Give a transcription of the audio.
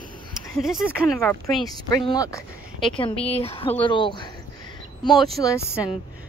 This is kind of our pre-spring look. It can be a little mulchless and